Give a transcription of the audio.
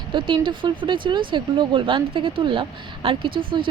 তো তিনটে ফুল ফুটেছিল, সেগুলো গোলবারান্দা থেকে তুললাম, আর কিছু ফুল।